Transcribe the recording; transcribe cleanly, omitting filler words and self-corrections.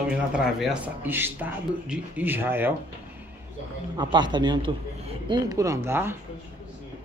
Estamos na Travessa Estado de Israel. Apartamento um por andar.